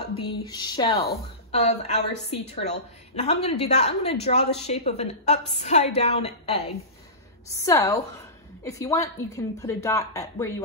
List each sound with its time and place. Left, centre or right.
0.1 s a woman's voice: centre
7.5 s speech: centre